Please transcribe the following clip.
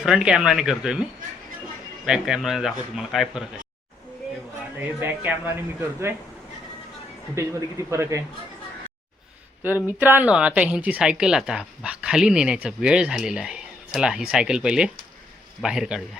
Front कॅमेराने करतोय मी, back कॅमेराने दाखवतो तुम्हाला काय फरक आहे. हे बघा, आता हे बॅक कॅमेराने मी करतोय, फुटेजमध्ये किती फरक आहे. तर मित्रांनो, आता ह्यांची सायकल आता खाली नेण्याचा वेळ झालेला आहे. चला, ही सायकल पहिले बाहेर काढूया.